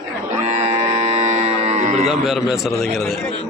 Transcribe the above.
இப்படி தான் பேரம் பேசுறதுங்கிறது.